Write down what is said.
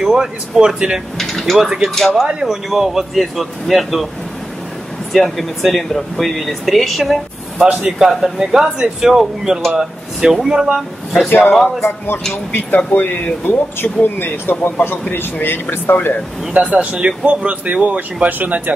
Его испортили. Его загильзовали, у него вот здесь вот между стенками цилиндров появились трещины, пошли картерные газы, и все умерло. Все умерло, все сломалось. Хотя, как можно убить такой блок чугунный, чтобы он пошел трещинами, я не представляю. Достаточно легко, просто его очень большой натяг.